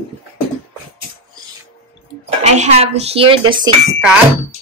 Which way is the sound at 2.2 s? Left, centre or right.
Centre.